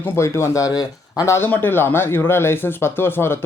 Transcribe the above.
போயிட்டு வந்தார். அண்ட் அது மட்டும் இல்லாமல் இவரோட லைசன்ஸ் 10 வருஷம் ரத்து.